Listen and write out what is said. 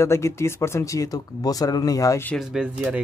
था कि 30% चाहिए, तो बहुत सारे लोग ने यहाँ शेयर्स बेच दिया रहेगा।